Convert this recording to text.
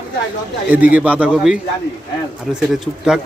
এদিকে বাঁধাকপি আর হচ্ছে চুকটাক।